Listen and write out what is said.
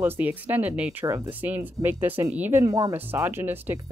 As the extended nature of the scenes make this an even more misogynistic